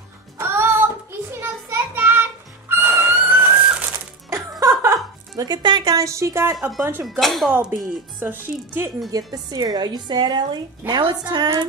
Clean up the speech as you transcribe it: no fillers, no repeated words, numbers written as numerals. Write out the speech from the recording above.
Oh, you shouldn't have said that. Look at that, guys. She got a bunch of gumball beads, so she didn't get the cereal. Are you sad, Ellie? Now it's time.